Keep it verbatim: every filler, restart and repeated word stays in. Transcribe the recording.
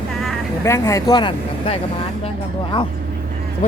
แบ่งให้ตัวนั่นได้กระมานแบ่งกันตัวเอา